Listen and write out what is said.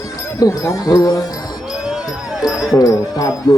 หนุ่มน้ำพวง โอ้ตามอยู่